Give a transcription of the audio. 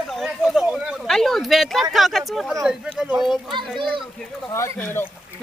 A lut ve tlat kha kha chu.